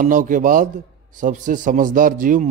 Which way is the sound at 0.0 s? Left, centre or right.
Right.